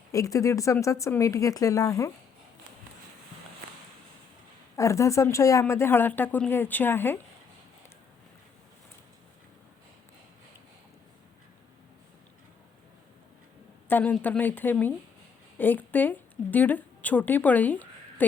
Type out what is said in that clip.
1 ते 1.5 चमचाच मीठ घेतलेलं आहे. अर्धा चमचा यामध्ये हळद टाकून घ्यायची आहे. त्यानंतर इथे मी 1 ते 1.5 छोटी पळी.